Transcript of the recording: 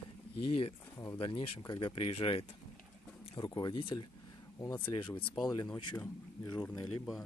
И в дальнейшем, когда приезжает руководитель, он отслеживает, спал ли ночью дежурный, либо